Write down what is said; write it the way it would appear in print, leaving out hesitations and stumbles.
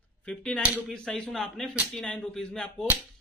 59 rupees, सही सुना आपने, 59 रुपीज में आपको।